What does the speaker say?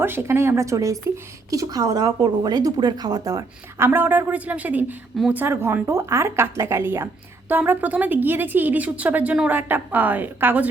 সেখানেই আমরা চলে এসেছি কিছু খাওয়া দাওয়া করবো বলে, দুপুরের খাওয়া দাওয়ার। আমরা অর্ডার করেছিলাম সেদিন মোচার ঘন্ট আর কাতলা কালিয়া। তো আমরা প্রথমে গিয়ে দেখছি ইলিশ উৎসবের জন্য ওরা একটা কাগজ।